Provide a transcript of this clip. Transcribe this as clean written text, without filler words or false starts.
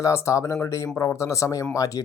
സ്ഥാപനങ്ങളുടെയും പ്രവർത്തന സമയം മാറ്റി.